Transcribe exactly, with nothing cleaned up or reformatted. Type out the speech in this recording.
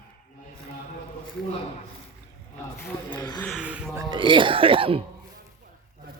ในกาพอสมควร พ่อใหญ่ที่ดีพอ